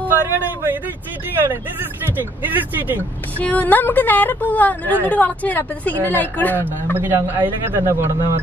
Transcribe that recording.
പരിപാടി പോയി. ഇത് ചീറ്റിംഗ് ആണ്. This is cheating. This is cheating. നമുക്ക് നേരെ പോവാ, എന്നിട്ട് ഇങ്ങോട്ട് വളച്ചു വരാം. അപ്പൊ സിഗ്നൽ ആയിക്കോളും. നമുക്ക് അതിലൊക്കെ തന്നെ പോണം.